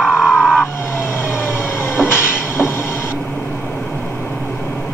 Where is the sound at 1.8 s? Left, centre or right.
Left.